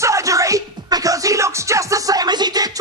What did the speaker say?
Surgery because he looks just the same as he did.